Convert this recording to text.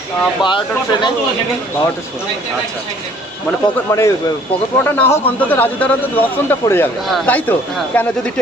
12টা ট্রেনে। 12টার সময়। আচ্ছা, মানে পকেট পরোটা না হোক, অন্তত রাজুদার অন্তত দর্শনটা করে যাবে, তাই তো? কেন যদি।